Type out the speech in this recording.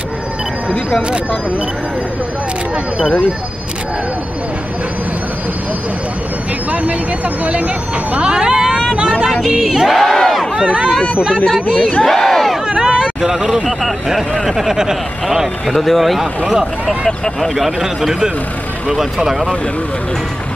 चाचा जी एक बार मिलके सब बोलेंगे भारत माता की जय, सर एक फोटो ले लीजिए। जरा कर तुम। हटो देवा भाई। हाँ, गाने मैंने सुने थे, मेरे को अच्छा लगा था।